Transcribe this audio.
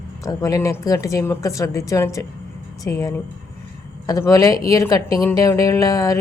അതുപോലെ neck cut ചെയ്യുമ്പോഴൊക്കെ ശ്രദ്ധിച്ച് വേണം ചെയ്യാൻ. അതുപോലെ ഈ ഒരു കട്ടിങ്ങിന്റെ അവിടെയുള്ള ആ ഒരു